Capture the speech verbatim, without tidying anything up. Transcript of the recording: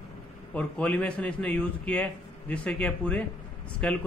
और कोलिमेशन इसने यूज किया है, जिससे क्या पूरे स्कल को।